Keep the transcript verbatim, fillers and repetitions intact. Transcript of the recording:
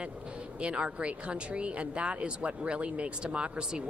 In our great country, and that is what really makes democracy.